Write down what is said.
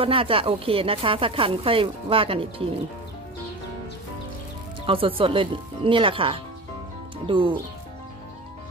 น่าจะโอเคนะคะ ถ้าคันค่อยว่ากันอีกทีนึง เอาสดๆเลยนี่แหละค่ะ ดู